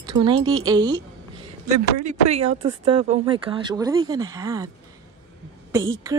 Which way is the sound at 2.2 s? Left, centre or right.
Centre.